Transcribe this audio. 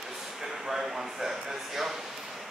Just skip it right one step. This heel.